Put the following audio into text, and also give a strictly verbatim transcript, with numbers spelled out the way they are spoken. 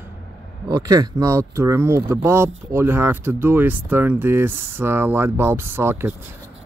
Okay, now to remove the bulb, all you have to do is turn this uh, light bulb socket.